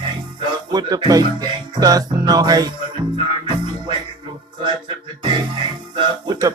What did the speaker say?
With the face, dust, no hate. With the